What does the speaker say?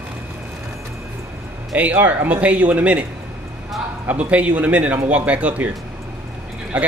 Hey, Art, I'm gonna pay you in a minute. I'm gonna pay you in a minute. I'm gonna walk back up here.